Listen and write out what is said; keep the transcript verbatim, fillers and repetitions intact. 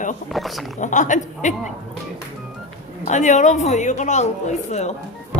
아니 아니 여러분, 이거랑 또 있어요.